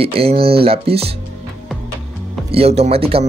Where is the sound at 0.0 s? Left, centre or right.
Right.